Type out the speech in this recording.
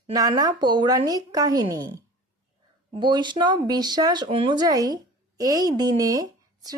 নানা পৌরাণিক কাহিনী। বৈষ্ণব বিশ্বাস অনুযায়ী এই দিনে।